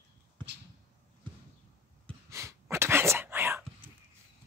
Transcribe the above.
Molto bene, moio.